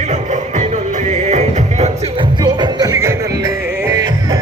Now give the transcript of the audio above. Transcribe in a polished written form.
పొందినొల్లే, మంచి ఉద్యోగం కలిగినొల్లే.